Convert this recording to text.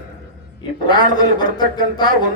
ಈ ಪುರಾಣದಲ್ಲಿ ಬರ್ತಕ್ಕಂಥ.